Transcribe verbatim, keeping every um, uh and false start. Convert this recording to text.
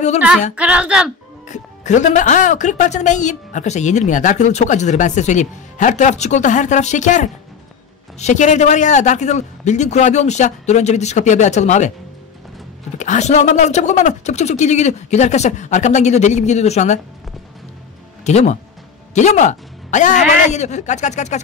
Olur musun ya? Kırıldım. Kırıldın mı? Aa, o kırık parçanı ben yiyeyim. Arkadaşlar yenir mi ya? Dark Riddle çok acıdır, ben size söyleyeyim. Her taraf çikolata, her taraf şeker. Şeker evde var ya. Dark Riddle bildiğin kurabiye olmuş ya. Dur önce bir dış kapıya bir açalım abi. Dur bakayım. Aa, şunu almam lazım, çabuk olmam lazım. Çabuk çabuk çabuk, geliyor geliyor. Geliyor arkadaşlar. Arkamdan geliyor, deli gibi geliyor şu anda. Geliyor mu? Geliyor mu? Aya vallahi geliyor. Kaç kaç kaç kaç.